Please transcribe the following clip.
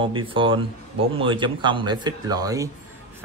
Mobifone 40.0 để fix lỗi.